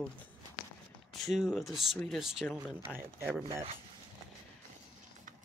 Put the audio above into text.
Two of the sweetest gentlemen I have ever met.